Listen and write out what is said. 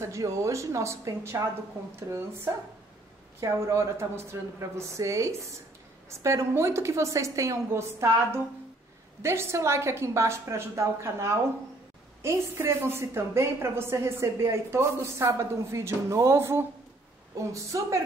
De hoje, nosso penteado com trança, que a Aurora tá mostrando pra vocês. Espero muito que vocês tenham gostado. Deixe seu like aqui embaixo para ajudar o canal. Inscrevam-se também para você receber aí todo sábado um vídeo novo. Um super